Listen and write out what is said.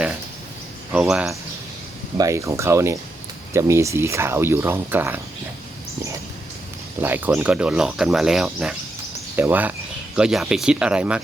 นะ เพราะว่า ใบของเขาเนี่ย จะมีสีขาวอยู่ร่องกลางนะนี่ หลายคนก็โดนหลอกกันมาแล้วนะ แต่ว่าก็อย่าไปคิดอะไรมาก